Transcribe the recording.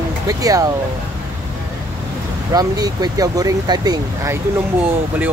Kwetiau Ramly Kwetiau Goreng Taiping. Itu nombor boleh.